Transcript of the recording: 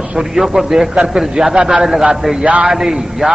सुन्नियों को देखकर फिर ज्यादा नारे लगाते हैं, या अली या।